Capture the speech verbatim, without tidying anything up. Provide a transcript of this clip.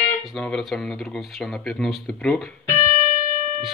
Znowu wracamy na drugą stronę, na piętnasty próg. I